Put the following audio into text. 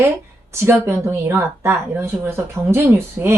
지각 변동이 일어났다. 이런 식으로 해서 경제 뉴스에.